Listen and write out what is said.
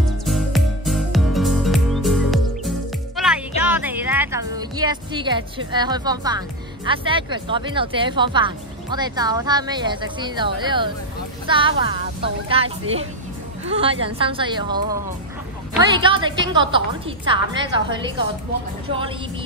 好啦，而家我哋咧就 EST 嘅去放飯，阿 Cedric 嗰邊度自己放飯，我哋就睇下咩嘢食先，就呢度渣華道街市，人生需要，好好好。好，而家我哋經過港鐵站咧，就去呢個 Jollibee。